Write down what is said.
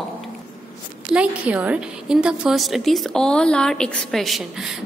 Like here in the first, these all are expression.